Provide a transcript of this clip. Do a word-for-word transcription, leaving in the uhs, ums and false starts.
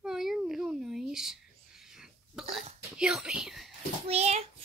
Oh, you're so nice. Heal me. Where?